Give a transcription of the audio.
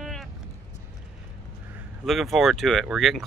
Looking forward to it. We're getting